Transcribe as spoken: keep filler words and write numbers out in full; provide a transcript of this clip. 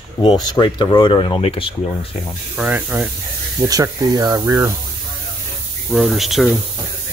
We'll scrape the rotor and it'll make a squealing sound. Right, right. We'll check the uh, rear rotors too.